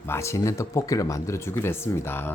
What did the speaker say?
맛있는 떡볶이를 만들어 주기로 했습니다.